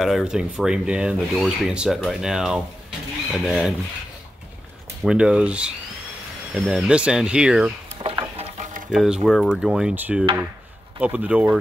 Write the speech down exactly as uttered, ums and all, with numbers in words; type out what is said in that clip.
Got everything framed in, the doors being set right now, and then windows, and then this end here is where we're going to open the doors.